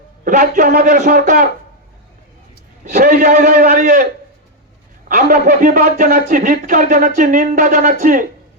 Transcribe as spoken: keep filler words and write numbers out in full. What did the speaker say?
রাজ্য, আমাদের সরকার। সেই জায়গায় দাঁড়িয়ে আমরা প্রতিবাদ জানাচ্ছি, ধিক্কার জানাচ্ছি, নিন্দা জানাচ্ছি।